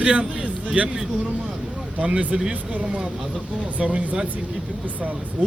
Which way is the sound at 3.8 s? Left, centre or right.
Right.